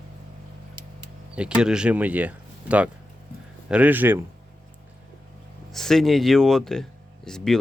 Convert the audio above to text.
Які режими є? Так. Режим. Сині діоди з білими.